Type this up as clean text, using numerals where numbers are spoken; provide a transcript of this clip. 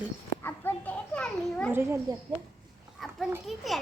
आपण ते चालली. घरी चालली आपल्या. आपण ती.